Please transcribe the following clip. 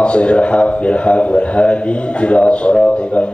Nasiril haq bil haq wal hadi ila siratikal.